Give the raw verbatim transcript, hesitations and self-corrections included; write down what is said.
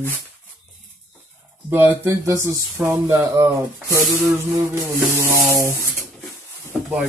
But I think this is from that uh, Predators movie when they were all like.